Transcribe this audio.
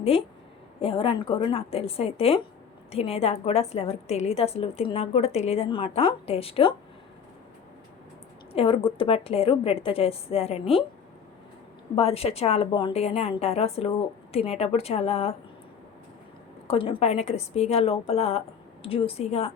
ఎవరు అనుకోరు నాకు తెలిసి అయితే. తినేదాకా కూడా అసలు ఎవరికి తెలియదు, అసలు తిన్నాక కూడా తెలియదు అనమాట టేస్ట్. ఎవరు గుర్తుపట్టలేరు బ్రెడ్తో చేస్తారని. బాదుషా చాలా బాగుంటాయి అని అంటారు. అసలు తినేటప్పుడు చాలా కొంచెం పైన క్రిస్పీగా, లోపల జ్యూసీగా.